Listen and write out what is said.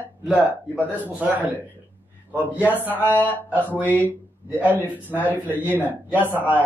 لا، يبقى ده اسمه صحيح الآخر. طب يسعى اخره إيه؟ دي الف اسمها الف لينه، يسعى.